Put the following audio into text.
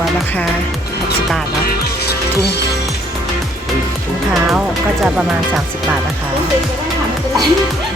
ราคา 60 บาทเนาะ ถุงเท้าก็จะประมาณ 30 บาทนะคะ ก็ได้ค่ะไม่เป็นไร